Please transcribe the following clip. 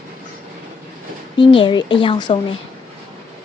မီးငယ်တွေအရောင်စုံတယ်။